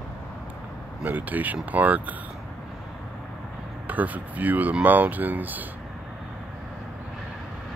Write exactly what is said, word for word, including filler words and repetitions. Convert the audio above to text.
Meditation Park. Perfect view of the mountains.